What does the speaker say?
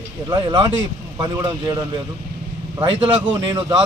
ఎలాంటి పని కూడా చేయడం లేదు. రైతులకు నేను.